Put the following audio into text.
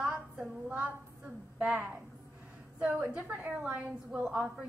Lots and lots of bags. So different airlines will offer